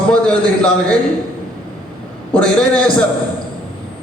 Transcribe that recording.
சம்பவத்தை எழுதுகின்றார்கள். ஒரு இறைநேசர்.